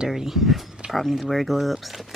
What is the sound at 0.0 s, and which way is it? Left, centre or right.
Speech, centre.